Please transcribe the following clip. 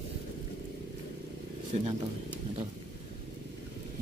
Sik nyantol, nyantol.